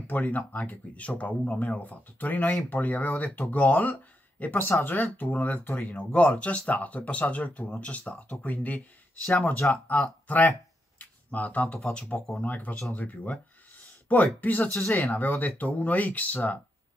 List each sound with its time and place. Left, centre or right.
0.0 s speech: left
4.6 s speech: left
4.9 s speech: left
11.0 s a sound: left
11.8 s speech: centre